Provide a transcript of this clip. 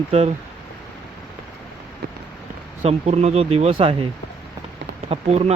तर संपूर्ण जो दिवस आहे हा पूर्ण.